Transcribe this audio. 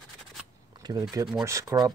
Give it a good more scrub.